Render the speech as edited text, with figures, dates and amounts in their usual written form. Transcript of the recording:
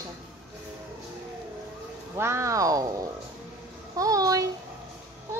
Wow. Hoi.